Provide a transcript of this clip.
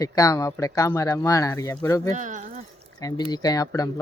કામ આપણે કામારા માણા રહ્યા, બરોબર? કઈ બીજી કઈ આપણે.